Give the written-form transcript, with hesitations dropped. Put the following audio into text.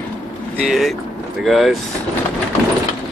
Yeah, the guys.